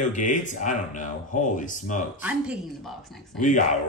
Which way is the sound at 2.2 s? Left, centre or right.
Centre.